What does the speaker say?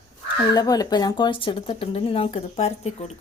നല്ലപോലെ ഇപ്പം ഞാൻ കുഴച്ചെടുത്തിട്ടുണ്ട്. ഇനി നമുക്കിത് പരത്തി കൊടുക്കാം.